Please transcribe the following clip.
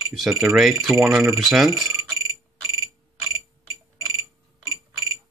You set the rate to 100%.